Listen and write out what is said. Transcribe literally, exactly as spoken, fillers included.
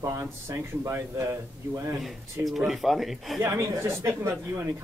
Response sanctioned by the U N to... It's pretty uh, funny. Yeah, I mean, just speaking about the U N in